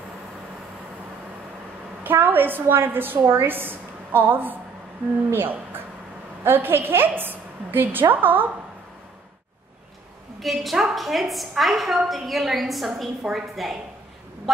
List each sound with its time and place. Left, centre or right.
2.0 s a woman's voice: right
10.4 s a woman's voice: centre